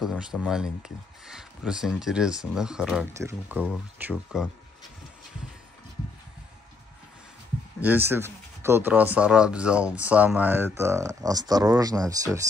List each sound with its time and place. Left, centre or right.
0.0 s speech: centre
7.8 s speech: centre